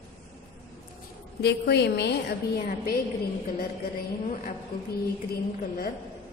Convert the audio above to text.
देखो ये मैं अभी यहाँ पे ग्रीन कलर कर रही हूँ, आपको भी ये ग्रीन कलर।